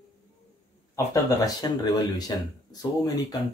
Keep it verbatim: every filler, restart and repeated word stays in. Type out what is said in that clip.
After the Russian Revolution, so many countries.